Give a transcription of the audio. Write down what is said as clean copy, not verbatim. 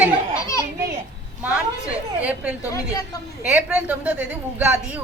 March April 9, April 9వ తేదీ ఉగాది.